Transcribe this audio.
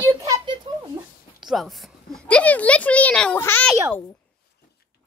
You kept it on. Bruv. This is literally in Ohio.